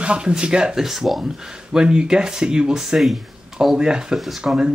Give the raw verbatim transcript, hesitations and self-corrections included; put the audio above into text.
Happen to get this one, when you get it you will see all the effort that's gone in.